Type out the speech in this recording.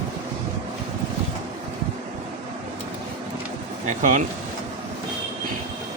এখন।